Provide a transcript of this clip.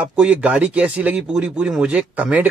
आपको ये गाड़ी कैसी लगी पूरी पूरी मुझे कमेंट।